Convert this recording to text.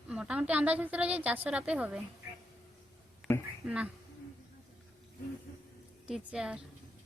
মোটামুটি আন্দাজ হচ্ছিল যে 400-র আপে হবে। না, টিচার।